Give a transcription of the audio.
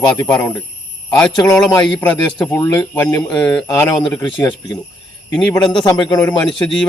പാത്തിപ്പാറ കൊണ്ട് ആഴ്ചകളോളമായി ഈ പ്രദേശത്ത് ഫുള്ള് ആന വന്നിട്ട് കൃഷി നശിപ്പിക്കുന്നു. ഇനി ഇവിടെ എന്താ സംഭവിക്കണം? ഒരു മനുഷ്യജീവൻ.